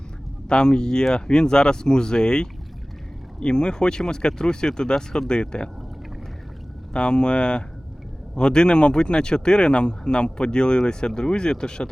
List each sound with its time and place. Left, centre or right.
0.4 s speech: centre
6.9 s speech: centre